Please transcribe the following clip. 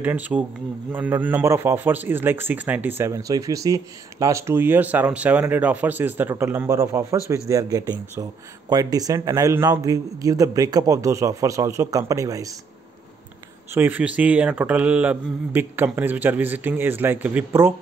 Who number of offers is like 697. So if you see last 2 years, around 700 offers is the total number of offers which they are getting. So quite decent. And I will now give the breakup of those offers also company wise. So if you see, in a total big companies which are visiting is like Wipro.